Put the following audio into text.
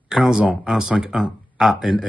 15 ans, 151 ANS.